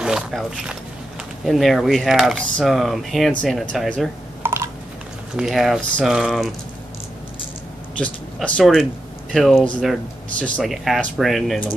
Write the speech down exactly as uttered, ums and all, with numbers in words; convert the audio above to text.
Pouch. In there we have some hand sanitizer. We have some just assorted pills. They're just like aspirin and.